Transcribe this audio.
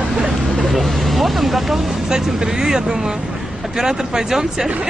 Вот он готов записать интервью, я думаю. Оператор, пойдемте.